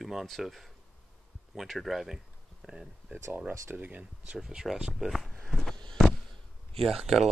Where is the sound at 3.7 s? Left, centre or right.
Right.